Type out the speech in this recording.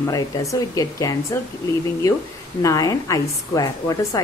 Numerator. So it get cancelled, leaving you 9i square. What is